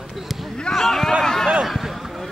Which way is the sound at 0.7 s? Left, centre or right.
Centre.